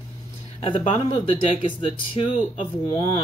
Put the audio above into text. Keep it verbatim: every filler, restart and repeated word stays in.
At the bottom of the deck is the Two of Wands.